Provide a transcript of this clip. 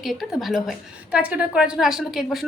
কেকটা তো ভালো হয়। তো আজকে ওটা করার জন্য আসলাম কেক বসানো।